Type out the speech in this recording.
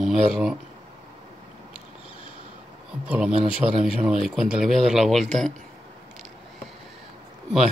Un error. O por lo menos ahora mismo no me di cuenta. Le voy a dar la vuelta. Bueno.